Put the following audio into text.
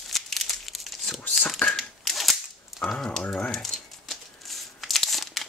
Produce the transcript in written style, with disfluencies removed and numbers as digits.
So, suck. Ah, alright.